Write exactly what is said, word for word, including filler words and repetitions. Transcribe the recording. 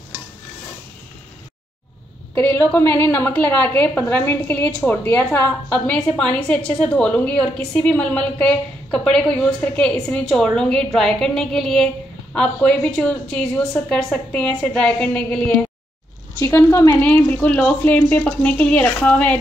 करेलों को मैंने नमक लगा के पंद्रह मिनट के लिए छोड़ दिया था। अब मैं इसे पानी से अच्छे से धो लूँगी और किसी भी मलमल के कपड़े को यूज़ करके इसे निचोड़ लूँगी ड्राई करने के लिए। आप कोई भी चीज़ यूज़ कर सकते हैं इसे ड्राई करने के लिए। चिकन को मैंने बिल्कुल लो फ्लेम पे पकने के लिए रखा हुआ है।